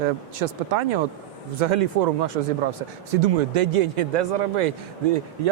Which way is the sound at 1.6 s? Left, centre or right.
Right.